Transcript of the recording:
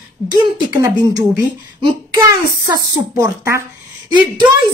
Jinti ku na bin jubi, N kansa suporta. I 2